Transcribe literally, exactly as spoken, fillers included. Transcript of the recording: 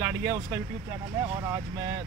खिलाड़ी है, उसका यूट्यूब चैनल है। और आज मैं।